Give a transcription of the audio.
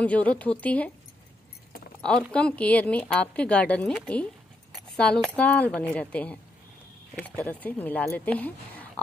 ज़रूरत होती है और कम केयर में आपके गार्डन में ये सालों साल बने रहते हैं। इस तरह से मिला लेते हैं।